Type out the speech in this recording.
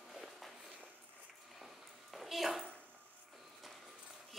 Heel.